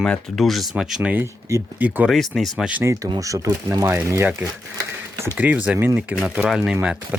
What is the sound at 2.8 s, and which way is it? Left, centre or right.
Speech, right.